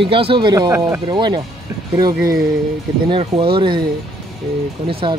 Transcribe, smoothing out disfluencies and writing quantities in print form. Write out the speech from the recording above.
Mi caso, pero bueno, creo que tener jugadores con esa.